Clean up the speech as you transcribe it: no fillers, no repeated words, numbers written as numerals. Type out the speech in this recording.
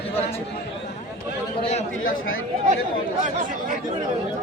3 lakh 60।